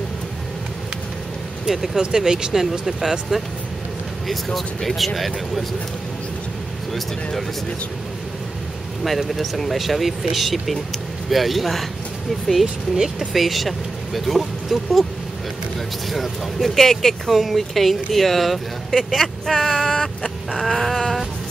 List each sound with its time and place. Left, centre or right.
1.7 s speech: centre
4.6 s speech: centre
9.0 s speech: centre
12.9 s speech: centre
13.3 s speech: centre
16.1 s speech: centre
20.6 s a sound: centre